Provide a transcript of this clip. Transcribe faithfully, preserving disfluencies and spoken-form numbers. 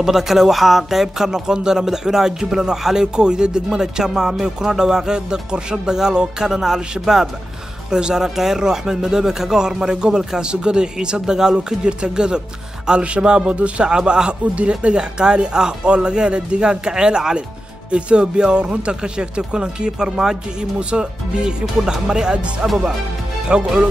Qodobada kale waxaa qayb ka noqon doona madaxweynaha Jubbaland oo xalay ku hoyday degmada Jamaame kuna dhawaaqay qorshe dagaal oo ka dhana Al-Shabaab. Ra-iisul wasaare Kheyre Axmed Madoobe kaga hormaray gobolkaasi Godoy xiise dagaal oo ka jirta Godob. Al-Shabaab oo dad shacab ah u dilay dhagax qaali ah oo laga helay deegaanka Ceel Cali. Itoobiya oo runta ka sheegtay kulankii Farmaajo iyo Muuse Biixi ku dhexmaray Addis Ababa. Xog culus.